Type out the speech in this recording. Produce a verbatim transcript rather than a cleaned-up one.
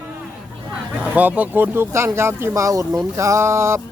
ขอบพระคุณทุกท่านครับที่มาอุดหนุนครับ